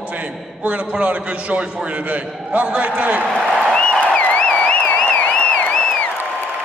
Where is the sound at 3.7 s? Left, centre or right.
Centre.